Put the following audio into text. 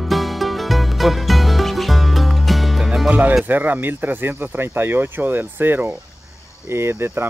Tenemos la becerra 1338 del 0 de